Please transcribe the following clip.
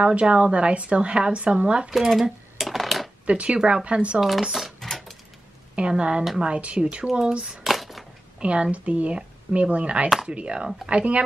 Gel that I still have some left in, the two brow pencils, and then my two tools, and the Maybelline Eye Studio. I think I'm